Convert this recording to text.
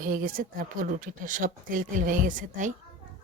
হয়ে গেছে, তারপর রুটিটা সব তেল তেল হয়ে গেছে তাই।